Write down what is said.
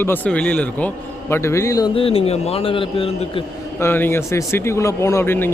பஸ்ஸும் வெளியில் இருக்கும். பட் வெளியில் வந்து நீங்கள் மாநகர பேருந்துக்கு நீங்கள் சிட்டிக்குள்ளே போகணும் அப்படின்னு நீங்கள்.